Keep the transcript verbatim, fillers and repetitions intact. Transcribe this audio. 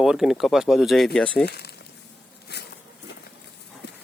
Organic કપાસ બાજુ જઈ રહ્યા છીએ.